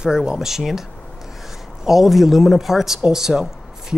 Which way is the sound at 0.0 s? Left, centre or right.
Centre.